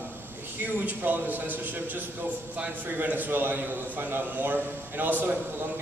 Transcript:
Huge problem with censorship. Just go find Free Venezuela and you'll find out more. And also in Colombia.